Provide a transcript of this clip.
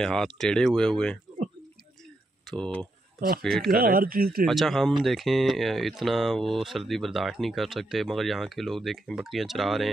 हाथ टेढ़े हुए हुए हैं, तो बस वेट कर रहे हैं। हर चीज़। अच्छा, हम देखें इतना वो सर्दी बर्दाश्त नहीं कर सकते, मगर यहाँ के लोग देखें बकरियाँ चरा रहे हैं।